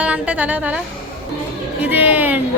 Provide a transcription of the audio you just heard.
കാണട്ടെ, തല തല. ഇത്.